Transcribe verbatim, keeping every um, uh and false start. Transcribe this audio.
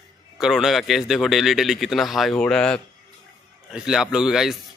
Corona का case देखो daily daily कितना हाई हो रहा है, इसलिए आप लोग भी गाइस।